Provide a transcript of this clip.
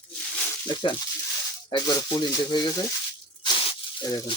দেখছেন, একবারে ফুল ইনটেক হয়ে গেছে। এই দেখেন।